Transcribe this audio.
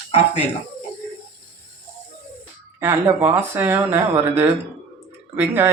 Of பண்ணிடலாம். நல்ல வாசனை வருது. வெங்காயம்.